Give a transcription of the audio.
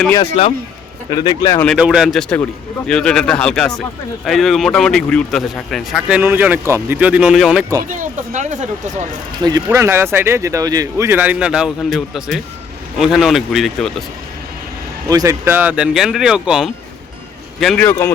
নিয়ে আসলাম, এটা দেখলে এখন এটা উড়ে আনার চেষ্টা করি, যেহেতু এটা একটা হালকা আছে। এই যে মোটামুটি ঘুরে উঠতেছে সাকরাইন, সাকরাইন অনুযায়ী অনেক কম, দ্বিতীয় দিন অনুযায়ী অনেক কম। এই যে পুরান ঢাকা সাইডে যেটা ওই যে নারিন্দা ঢা ওখান দিয়ে উঠতেছে, ওইখানে অনেক ঘুড়ি দেখতে পাচ্ছ ওই সাইডটা। দেন গ্যান্ডারিও কম, গ্যান্ডারিও কম।